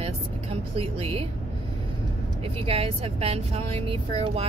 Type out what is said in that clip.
Completely. If you guys have been following me for a while,